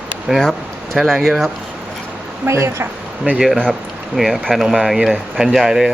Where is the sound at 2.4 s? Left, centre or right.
Right.